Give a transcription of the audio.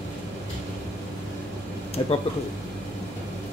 È proprio così.